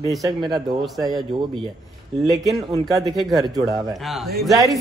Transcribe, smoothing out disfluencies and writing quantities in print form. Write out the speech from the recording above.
बेशक मेरा दोस्त है या जो भी है, लेकिन उनका देखे घर जुड़ा हुआ है। जाहिर।